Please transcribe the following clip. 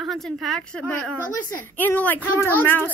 Hunts in packs, but listen, in the like corner mouse.